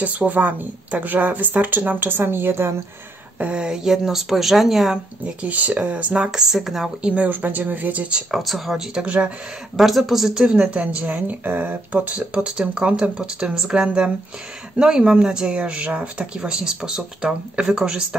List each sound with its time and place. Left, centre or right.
0.0 s speech: right
3.3 s speech: right; by 4.9 s centre
4.9 s speech: right
6.3 s speech: centre
7.2 s speech: right
8.3 s speech: centre
10.4 s speech: centre
11.4 s speech: right; by 18.0 s centre